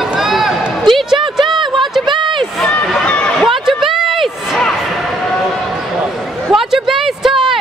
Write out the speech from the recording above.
D-choke time! Watch your base! Watch your base! Watch your base, Ty!